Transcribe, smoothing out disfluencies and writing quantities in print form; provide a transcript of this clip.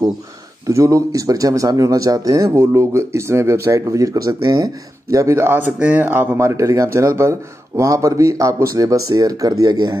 तो जो लोग इस परीक्षा में शामिल होना चाहते हैं वो लोग इस समय वेबसाइट पर विजिट कर सकते हैं या फिर आ सकते हैं आप हमारे टेलीग्राम चैनल पर, वहां पर भी आपको सिलेबस शेयर कर दिया गया है।